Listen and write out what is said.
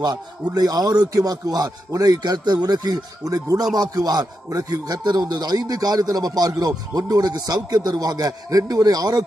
உன்னை ஆரோக்கியமாக்குவார். உன்னை கர்த்தர் உன்னை குணமாக்குவார். உனக்கு கர்த்தர் வந்து 5 காரியத்தை நம்ம பார்க்கிறோம். ஒன்று, உனக்கு சௌக்கியம் தருவாங்க. 2, உன்னை ஆரோக்கியம்.